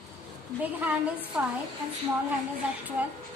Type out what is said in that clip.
Big hand is 5 and small hand is at 12.